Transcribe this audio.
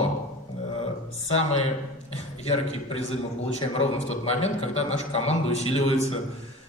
Самые яркие призы мы получаем ровно в тот момент, когда наша команда усиливается.